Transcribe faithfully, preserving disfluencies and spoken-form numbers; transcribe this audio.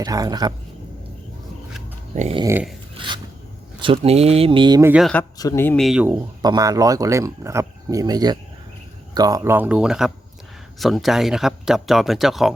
ทางนะครับ นี่ ชุดนี้มีไม่เยอะครับ ชุดนี้มีอยู่ประมาณร้อยกว่าเล่มนะครับ มีไม่เยอะ ก็ลองดูนะครับ สนใจนะครับ จับจองเป็นเจ้าของ